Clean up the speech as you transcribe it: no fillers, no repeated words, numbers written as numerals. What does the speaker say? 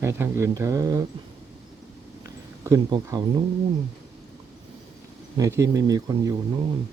ไปทางอื่นเถอะ ขึ้นภูเขานู่น ในที่ไม่มีคนอยู่นู่น